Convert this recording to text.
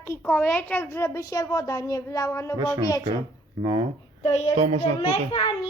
Taki koreczek, żeby się woda nie wlała, no bo Weź wiecie, rączkę. No. to jest To można tutaj- mechanik.